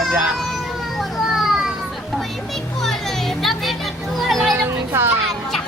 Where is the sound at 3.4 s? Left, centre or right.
Centre.